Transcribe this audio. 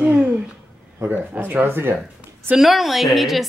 Dude. Okay, let's try this again. So normally he just